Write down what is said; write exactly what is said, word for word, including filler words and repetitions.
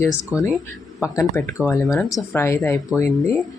చేసుకొని పక్కన పెట్టుకోవాలి మనం. సో ఫ్రై అయితే అయిపోయింది.